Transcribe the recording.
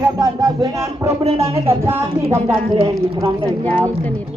ครับท่านถ้าสวยงามปรบมือดังๆให้กับช้างที่ทำการแสดงอีกครั้งหนึ่ง สัญญาณ ครับ อินเทอร์เน็ต